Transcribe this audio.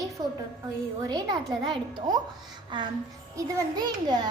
Photo ஒரே நாட்டில் தான் எடுத்தோம். இது வந்து எங்கள்.